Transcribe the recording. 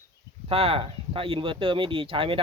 ถ้าอินเวอร์เตอร์ไม่ดีใช้ไม่ได้